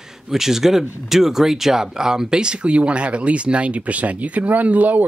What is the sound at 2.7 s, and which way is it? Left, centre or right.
Speech, right.